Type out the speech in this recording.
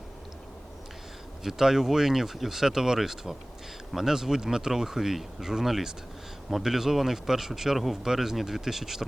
Вітаю воїнів і все товариство. Мене звуть Дмитро Лиховій, журналіст. Мобілізований в першу чергу в березні 2014.